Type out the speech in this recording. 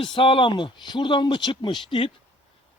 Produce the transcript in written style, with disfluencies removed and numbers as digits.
Sağlam mı? Şuradan mı çıkmış deyip.